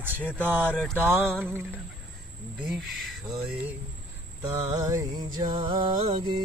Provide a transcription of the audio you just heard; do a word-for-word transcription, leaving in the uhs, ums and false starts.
তার টান বিস্ময়ে তাই জাগে।